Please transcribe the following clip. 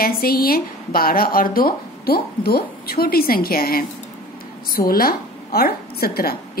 ऐसे ही है, 12 और 2 तो 2 छोटी संख्या है। 16 और 17।